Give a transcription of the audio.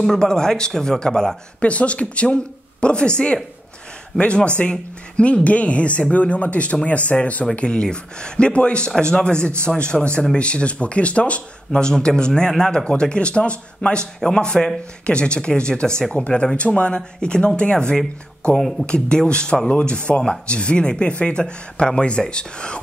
Bar Yochai que escreveu a Kabbalah. Pessoas que tinham profecia. Mesmo assim, ninguém recebeu nenhuma testemunha séria sobre aquele livro. Depois, as novas edições foram sendo mexidas por cristãos. Nós não temos nada contra cristãos, mas é uma fé que a gente acredita ser completamente humana e que não tem a ver com o que Deus falou de forma divina e perfeita para Moisés.